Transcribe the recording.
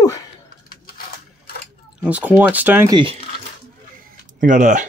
That was quite stanky. I got a